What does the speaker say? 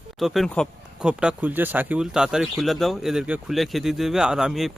তো ফ্রেন্ড খোপটা খুলছে সাকিবুল, তাড়াতাড়ি খুলে দাও, এদেরকে খুলে খেতে দেবে। আর আমি এই